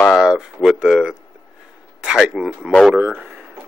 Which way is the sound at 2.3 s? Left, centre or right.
Centre.